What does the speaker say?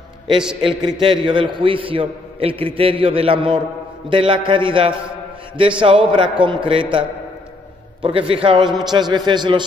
Es el criterio del juicio, el criterio del amor, de la caridad, de esa obra concreta. Porque fijaos, muchas veces los